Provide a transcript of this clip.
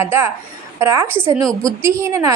ರಾಕ್ಷಸನು ಬುದ್ಧಿಹೀನನಾಗಿ.